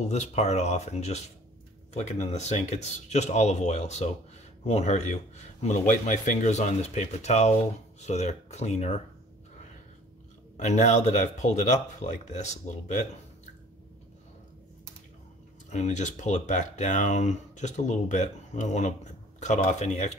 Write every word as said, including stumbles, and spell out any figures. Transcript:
This part off and just flick it in the sink. It's just olive oil, so it won't hurt you. I'm gonna wipe my fingers on this paper towel so they're cleaner. And now that I've pulled it up like this a little bit, I'm gonna just pull it back down just a little bit. I don't wanna cut off any extra.